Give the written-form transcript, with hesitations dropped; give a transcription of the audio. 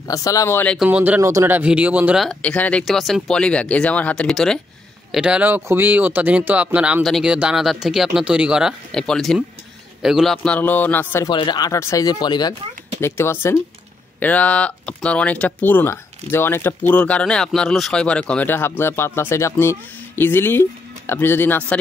আসসালামু আলাইকুম বন্ধুরা, নতুন একটা ভিডিও। বন্ধুরা এখানে দেখতে পাচ্ছেন পলিব্যাগ, এই যে আমার হাতের ভিতরে, এটা হলো খুবই অত্যাধুনিক আপনার আমদানিকৃত দানাদার থেকে আপনার তৈরি করা এই পলিথিন। এগুলো আপনার হলো নার্সারি ফল, এটা 8-8 সাইজের পলিব্যাগ দেখতে পাচ্ছেন। এটা আপনার অনেকটা পুরোনা, যে অনেকটা পুরোর কারণে আপনার হলো সয় পারে কম। এটা আপনার পাতলা সাইডে আপনি ইজিলি আপনি যদি নার্সারি